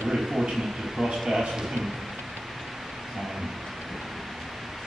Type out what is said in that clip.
Very fortunate to cross paths with him.